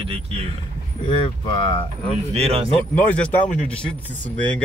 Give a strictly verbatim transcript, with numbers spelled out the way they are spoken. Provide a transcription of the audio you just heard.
Aqui. Epa. Nos viram assim. No, nós já estamos no distrito de Sussundenga.